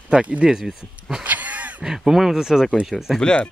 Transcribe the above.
Так, іди звідси. По-моєму, тут все закончилося. Бля.